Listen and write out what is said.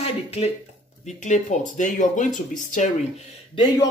The clay pot. Then you are going to be stirring. Then you are